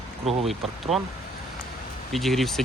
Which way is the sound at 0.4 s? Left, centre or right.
Centre.